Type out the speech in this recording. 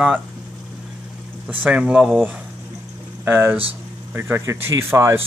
Not the same level as like your T5